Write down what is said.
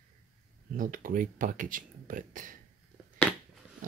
Not great packaging, but